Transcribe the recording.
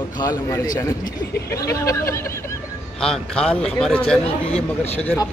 खाल हमारे चैनल के लिए। हाँ, खाल हमारे चैनल के लिए, मगर शजर।